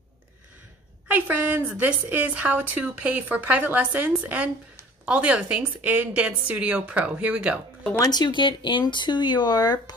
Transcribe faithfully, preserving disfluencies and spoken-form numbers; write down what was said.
Hi friends, this is how to pay for private lessons and all the other things in Dance Studio Pro. Here we go. Once you get into your